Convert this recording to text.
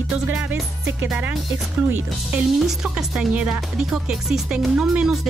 Graves se quedarán excluidos. El ministro Castañeda dijo que existen no menos de